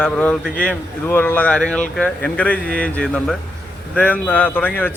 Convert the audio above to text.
പ്രവർത്തിക്കുകയും ഇതുപോലുള്ള കാര്യങ്ങൾക്ക് എൻകറേജ് ചെയ്യുകയും ചെയ്യുന്നുണ്ട്. ഇദ്ദേഹം തുടങ്ങി വെച്ച.